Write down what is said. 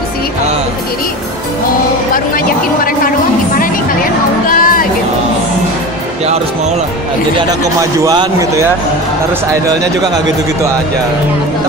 Sih kalau aku sendiri baru ngajakin mereka doang, gimana nih kalian mau nggak gitu. Ya harus mau lah. Jadi ada kemajuan gitu ya. Terus idolnya juga nggak gitu-gitu aja.